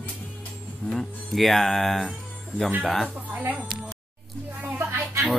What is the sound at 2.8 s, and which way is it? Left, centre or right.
Speech, centre.